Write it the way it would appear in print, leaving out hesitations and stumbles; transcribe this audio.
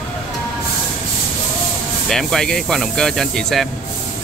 Để em quay cái khoang động cơ cho anh chị xem.